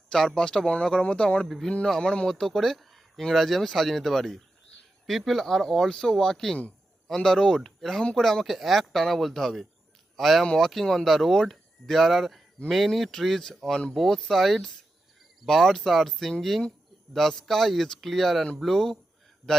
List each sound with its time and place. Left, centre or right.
0.1 s speech: centre
1.5 s speech: centre
10.4 s speech: centre